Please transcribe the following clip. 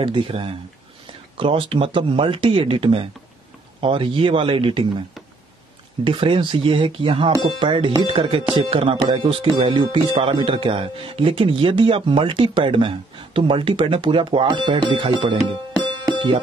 दिख रहे हैं। क्रॉस्ड मतलब मल्टी एडिट में और ये वाला एडिटिंग में डिफरेंस ये है कि यहाँ आपको पैड हिट करके चेक करना पड़ेगा कि उसकी value pitch parameter क्या है। लेकिन यदि आप मल्टी पैड में हैं तो मल्टी पैड में पूरे आपको 8 पैड दिखाई पड़ेंगे कि आप।